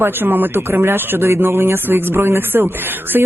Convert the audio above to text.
Бачимо мету Кремля щодо відновлення своїх збройних сил.